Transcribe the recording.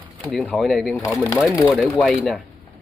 Điện thoại này điện thoại mình mới mua để quay nè.